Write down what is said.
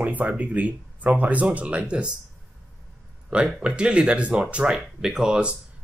25 degree from horizontal like this, right? But clearly that is not right, because